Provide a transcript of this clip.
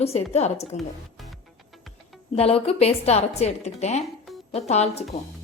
சேர்த்து அரைச்சிக்கோங்க. இந்த அளவுக்கு பேஸ்ட்டாக அரைச்சி எடுத்துக்கிட்டேன். இப்போ தாளிச்சுக்குவோம்.